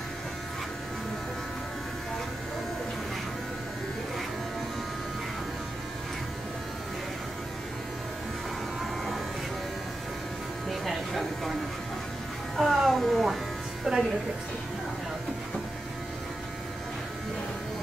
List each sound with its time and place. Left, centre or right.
10.7 s a sound: centre
12.5 s electric shaver: centre
13.9 s electric shaver: centre